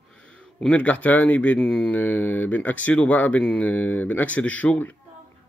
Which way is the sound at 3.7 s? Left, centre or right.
Left.